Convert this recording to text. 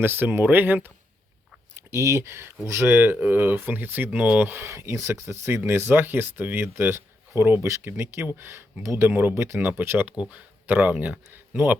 Внесемо регент і вже фунгіцидно-інсектицидний захист від хвороби шкідників будемо робити на початку травня. Ну а